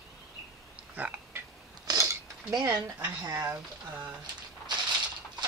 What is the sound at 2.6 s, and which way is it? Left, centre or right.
Speech, right.